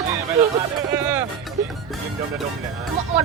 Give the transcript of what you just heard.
ไปสัมภาษณ์ ยืนดมดมเนี่ย หมด